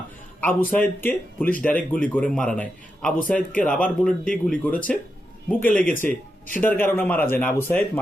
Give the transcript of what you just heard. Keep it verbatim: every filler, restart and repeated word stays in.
Abu সাইদকে police direct গুলি করে মারা নাই। আবু সাইদকে রাবার বুলেট দিয়ে গুলি করেছে, বুকে লেগেছে, সেটার কারণে মারা যায় না আবু সাইদ।